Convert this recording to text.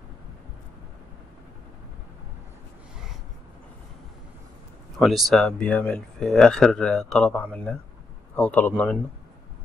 هو لسه بيعمل في آخر طلب عملناه أو طلبنا منه.